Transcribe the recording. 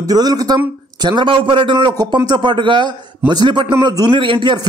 కొద్ది రోజుల క్రితం చంద్రబాబు పర్యటనలో కుప్పంతో పాటుగా మచిలీపట్నంలో జూనియర్ ఎన్టీఆర్.